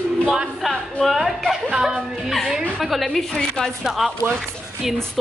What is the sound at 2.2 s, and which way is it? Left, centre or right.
A woman's voice, centre.